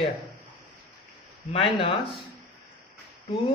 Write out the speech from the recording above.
Minus 2।